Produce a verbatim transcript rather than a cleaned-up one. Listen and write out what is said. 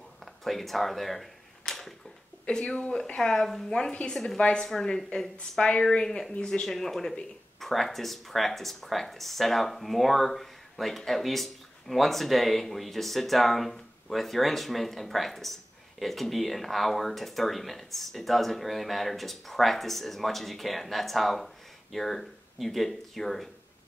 I play guitar there. Pretty cool. If you have one piece of advice for an aspiring musician, what would it be? Practice, practice, practice. Set out more, like at least once a day where you just sit down with your instrument and practice. It can be an hour to thirty minutes. It doesn't really matter. Just practice as much as you can. That's how you're, you get your